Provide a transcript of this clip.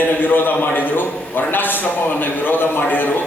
ವಿರೋಧ ಮಾಡಿದರು, ವರ್ಣಾಶ್ರಮವನ್ನು ವಿರೋಧ ಮಾಡಿದರು.